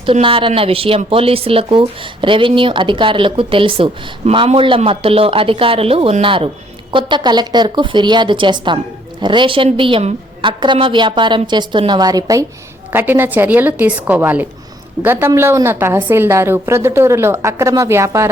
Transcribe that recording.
చేస్తున్నారన్న విషయం పోలీసులకు, రెవెన్యూ అధికారులకు తెలుసు. మామూళ్ల మత్తులో అధికారులు ఉన్నారు. కొత్త కలెక్టర్కు ఫిర్యాదు చేస్తాం. రేషన్ బియ్యం అక్రమ వ్యాపారం చేస్తున్న వారిపై కఠిన చర్యలు తీసుకోవాలి. గతంలో ఉన్న తహసీల్దారు ప్రొద్దుటూరులో అక్రమ వ్యాపారం.